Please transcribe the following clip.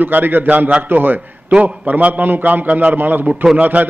કારીગર ધ્યાન રાખતો હોય તો પરમાત્માનું કામ કરનાર માણસ બુઠ્ઠો ન થાય.